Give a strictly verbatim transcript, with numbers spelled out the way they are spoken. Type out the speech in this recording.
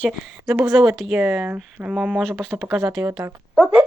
Забув залити, я м- можу просто показати його так. То ти.